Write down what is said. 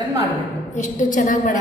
ಮಾಡಬೇಕು. ಎಷ್ಟು ಚೆನ್ನಾಗಿ.